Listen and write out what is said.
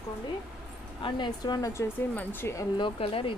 And next one వచ్చేసి మంచి yellow colour.